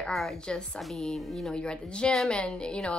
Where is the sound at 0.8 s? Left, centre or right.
Centre.